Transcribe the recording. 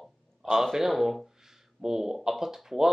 아, 그냥 뭐 아파트 보관.